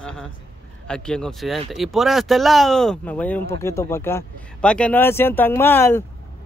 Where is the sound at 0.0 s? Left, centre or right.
Centre.